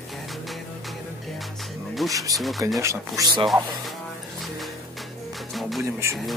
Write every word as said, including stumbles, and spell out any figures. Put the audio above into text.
Но лучше всего, конечно, пуш салом. Поэтому будем еще делать.